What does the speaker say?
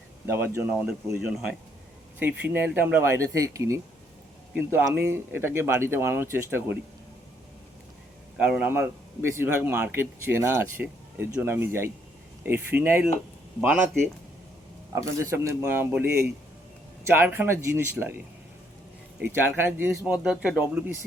দেওয়ার জন্য আমাদের প্রয়োজন হয়। সেই ফিনাইলটা আমরা বাইরে থেকে কিনি, কিন্তু আমি এটাকে বাড়িতে বানানোর চেষ্টা করি, কারণ আমার বেশিরভাগ মার্কেট চেনা আছে, এর জন্য আমি যাই। এই ফিনাইল বানাতে আপনাদের সামনে বলি, এই চারখানা জিনিস লাগে। এই চারখানা জিনিস মধ্যে হচ্ছে WPC।